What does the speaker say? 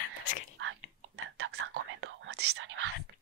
確かに。はい。たくさんコメントお待ちしております。